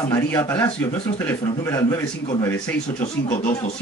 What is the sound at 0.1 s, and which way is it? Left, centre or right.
Speech, centre.